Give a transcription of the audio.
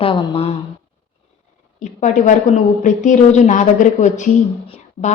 ఇప్పటి వరకు నువ్వు ప్రతిరోజు నా దగ్గరకు వచ్చి.